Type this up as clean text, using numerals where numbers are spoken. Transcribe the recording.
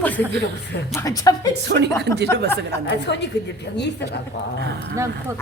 건지러웠어요. 손이 간지러워서 그런다. 아, 손이 근데 병이 있어갖고. 난 코.